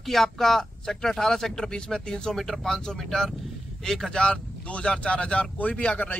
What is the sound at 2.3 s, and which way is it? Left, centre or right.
Speech, centre.